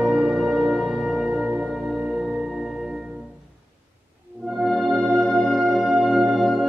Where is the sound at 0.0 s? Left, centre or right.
Centre.